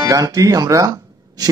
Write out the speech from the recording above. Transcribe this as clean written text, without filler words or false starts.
গানটি আমরা।